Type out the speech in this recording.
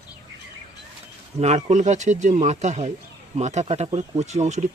নারকোল গাছের যে মাথা হয়, মাথা কাটার পরে কচি অংশটি।